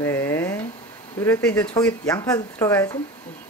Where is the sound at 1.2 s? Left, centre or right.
Centre.